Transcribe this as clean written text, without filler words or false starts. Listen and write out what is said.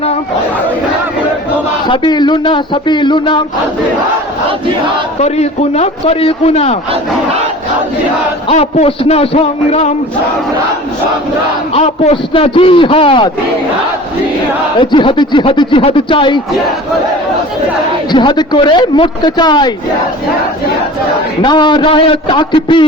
সাবিলুনা সাবিলুনা, তরিকুনা তরিকুনা, আপোষ না সংগ্রাম, আপোষ না জিহাদ। জিহাদ জিহাদ জিহাদ চাই, জিহাদ করে মরতে চাই। নারায়ে তাকবীর।